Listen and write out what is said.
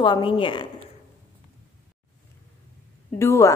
Suaminya. 2.